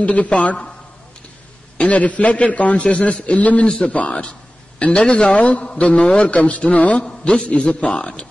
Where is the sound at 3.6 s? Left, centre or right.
Left.